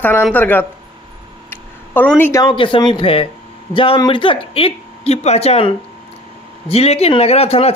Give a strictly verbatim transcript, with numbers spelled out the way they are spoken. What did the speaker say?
थाना अंतर्गत अलोनी गांव के समीप है, जहां मृतक एक की पहचान जिले के नगरा थाना।